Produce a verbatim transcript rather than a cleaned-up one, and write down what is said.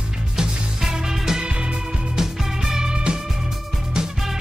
(no speech)